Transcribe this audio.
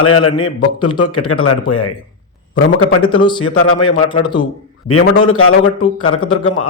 ఆలయాలన్నీ భక్తులతో కిటకిటలాడిపోయాయి. ప్రముఖ పండితులు సీతారామయ్య మాట్లాడుతూ భీమడోలు కాలువగట్టు కనకదుర్గమ్మ